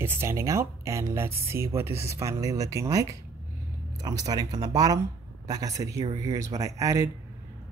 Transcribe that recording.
It's standing out, and let's see what this is finally looking like. I'm starting from the bottom. Like I said, here's what I added.